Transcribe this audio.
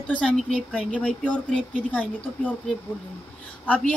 तो semi crepe कहेंगे भाई, प्योर क्रेप के दिखाएंगे तो प्योर क्रेप बोलेंगे। अब ये।